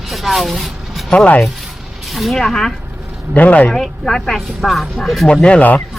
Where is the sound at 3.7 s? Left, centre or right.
Centre.